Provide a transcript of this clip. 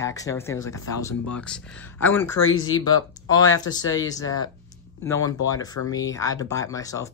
Tax and everything was like $1,000. I went crazy, but all I have to say is that no one bought it for me. I had to buy it myself.